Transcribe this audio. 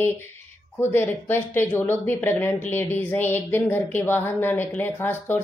खुद रिक्वेस्ट है, जो लोग भी प्रेग्नेंट लेडीज़ हैं, एक दिन घर के बाहर ना निकलें, ख़ास तौर।